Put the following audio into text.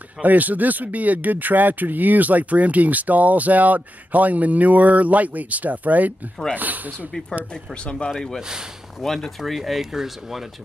Okay, so this would be a good tractor to use, like for emptying stalls out, hauling manure, lightweight stuff, right? Correct. This would be perfect for somebody with 1 to 3 acres that wanted to